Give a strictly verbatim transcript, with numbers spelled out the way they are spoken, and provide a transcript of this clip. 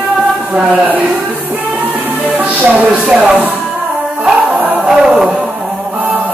Round it up. Shoulders go. Oh, oh.